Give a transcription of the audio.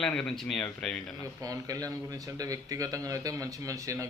కళ్యాణ్ గారి నుంచి మీ అభిప్రాయం ఏంటన్నా? పవన్ కళ్యాణ్ గురించి అంటే వ్యక్తిగతంగా అయితే మంచి మనిషి. నాకు.